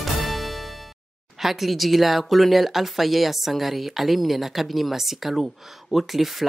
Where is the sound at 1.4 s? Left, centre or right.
Centre.